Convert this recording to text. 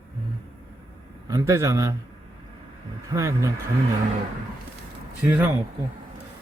안 떼잖아. 편하게 그냥 가면 되는 거고. 진상 없고.